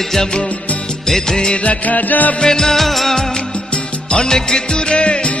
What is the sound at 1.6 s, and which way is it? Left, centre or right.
Music, left.